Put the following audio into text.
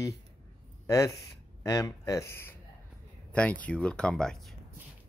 SMS. Thank you. We'll come back.